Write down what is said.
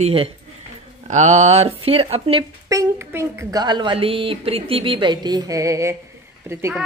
है। और फिर अपने पिंक पिंक गाल वाली प्रीति भी बैठी है। प्रीति को।